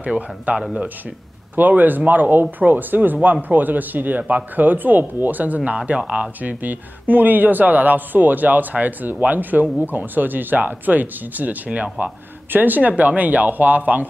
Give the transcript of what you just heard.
给我很大的乐趣。Glorious Model O Pro Series 1 Pro 这个系列，把壳做薄，甚至拿掉 RGB，目的就是要达到塑胶材质完全无孔设计下最极致的轻量化。全新的表面咬花防。